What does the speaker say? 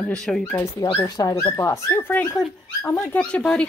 I'm going to show you guys the other side of the bus. Here, Franklin, I'm going to get you, buddy.